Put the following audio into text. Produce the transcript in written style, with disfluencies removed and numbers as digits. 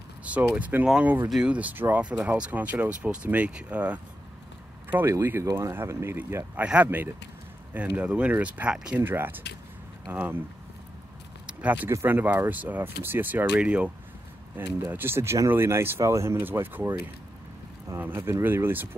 So it's been long overdue, this draw for the house concert I was supposed to make probably a week ago, and I haven't made it yet. I have made it. And the winner is Pat Kindrat. Pat's a good friend of ours from CFCR Radio, and just a generally nice fella. Him and his wife, Corey, have been really, really supportive.